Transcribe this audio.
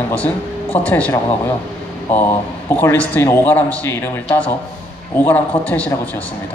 것은 quartet이라고 하고요. 보컬리스트인 오가람 씨의 이름을 따서 오가람 Quartet이라고 지었습니다.